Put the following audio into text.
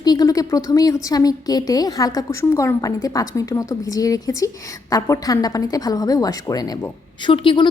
শুটকিগুলোকে প্রথমেই হচ্ছে আমি কেটে হালকা কুসুম গরম পানিতে 5 মিনিটের মতো ভিজিয়ে রেখেছি। তারপর ঠান্ডা পানিতে ভালোভাবে ওয়াশ করে নেব। শুটকিগুলো।